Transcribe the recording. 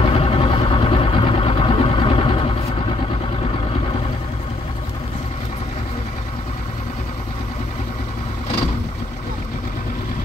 (no speech)